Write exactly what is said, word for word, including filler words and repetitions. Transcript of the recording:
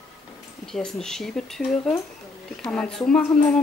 Und hier ist eine Schiebetüre. Die kann man zumachen, wenn man